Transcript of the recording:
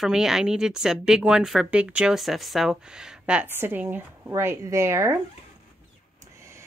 For me, I needed a big one for Big Joseph, so that's sitting right there.